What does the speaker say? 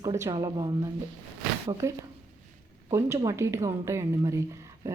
కూడా చాలా బాగుందండి. ఓకే, కొంచెం అటు ఇటుగా ఉంటాయండి మరి.